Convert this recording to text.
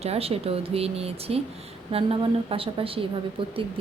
সেটাও ধুয়ে নিয়েছি। রান্নাবান্নার পাশাপাশি এভাবে প্রত্যেক